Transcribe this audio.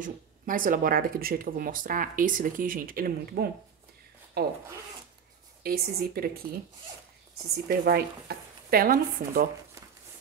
Mais elaborado aqui do jeito que eu vou mostrar. Esse daqui, gente, ele é muito bom. Ó, esse zíper aqui, esse zíper vai até lá no fundo, ó.